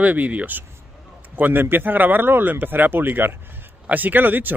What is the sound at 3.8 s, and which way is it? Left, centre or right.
Speech, right.